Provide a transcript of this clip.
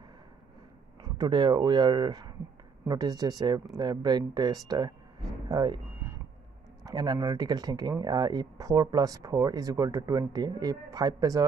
Today we are notice this brain test and analytical thinking. If 4 plus 4 is equal to 20, if 5 pages.